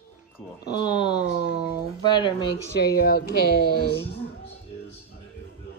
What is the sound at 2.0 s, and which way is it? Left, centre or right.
Speech, centre.